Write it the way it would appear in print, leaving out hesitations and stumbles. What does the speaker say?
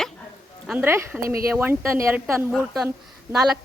ಅಂದರೆ ನಿಮಗೆ 1 ton, 2 ton, 3 ton, 4.